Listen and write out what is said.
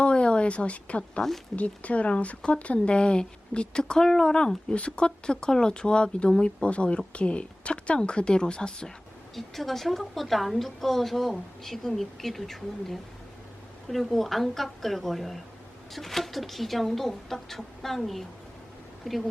웨어에서 시켰던 니트랑 스커트인데 니트 컬러랑 이 스커트 컬러 조합이 너무 이뻐서 이렇게 착장 그대로 샀어요. 니트가 생각보다 안 두꺼워서 지금 입기도 좋은데요. 그리고 안 까끌거려요. 스커트 기장도 딱 적당해요. 그리고